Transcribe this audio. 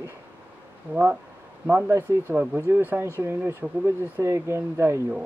は、万代スイーツは53種類の植物性原材料。